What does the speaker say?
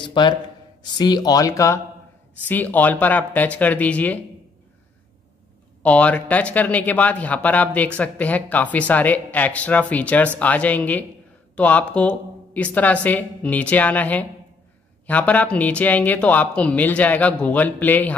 इस पर see all का, सी ऑल पर आप टच कर दीजिए और टच करने के बाद यहाँ पर आप देख सकते हैं काफ़ी सारे एक्स्ट्रा फीचर्स आ जाएंगे। तो आपको इस तरह से नीचे आना है। यहाँ पर आप नीचे आएंगे तो आपको मिल जाएगा गूगल प्ले।